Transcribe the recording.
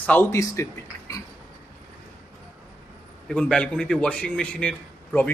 South ইস্টের দিক। দেখুন, ব্যালকনিতে ওয়াশিং মেশিনের প্রভিশন।